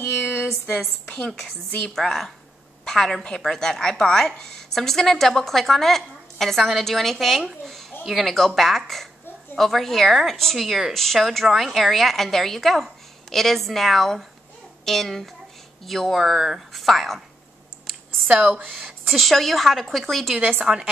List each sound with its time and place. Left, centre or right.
0.0 s a sound: left
1.0 s a woman's voice: centre
18.3 s speech: right
18.7 s a woman's voice: centre
20.7 s a woman's voice: centre